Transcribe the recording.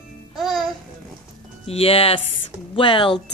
Yes, well